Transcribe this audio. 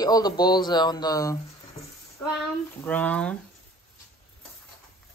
All the balls are on the ground. Ground.